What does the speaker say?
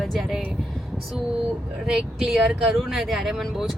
જ્યારે શું rack clear કરું ને ત્યારે મને બહુ જ.